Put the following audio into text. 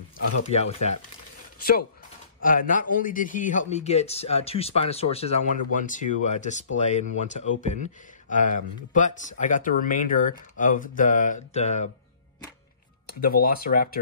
I'll help you out with that. So, not only did he help me get two Spinosauruses, I wanted one to display and one to open, but I got the remainder of the Velociraptor.